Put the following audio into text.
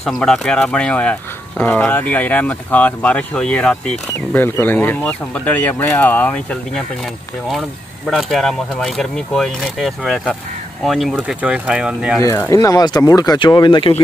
मौसम बड़ा प्यारा बने होया है। अल्लाह दी रहमत खास बारिश होई है राती। बिल्कुल। हुण मौसम बदल जिहा बनया, हवावां भी चलदियां पईयां ते हुण बड़ा प्यारा मौसम आई, गर्मी कोई नहीं ते इस वेले तक उंज मुड़ के चोए खाए होंदे आ। इन्हां वास्ते मुड़ के चो वेंदा क्योंकि।